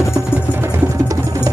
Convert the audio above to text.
(no speech)